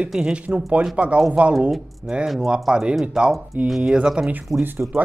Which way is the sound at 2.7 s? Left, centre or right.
Centre.